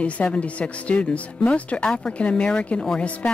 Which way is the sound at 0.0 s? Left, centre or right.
Left.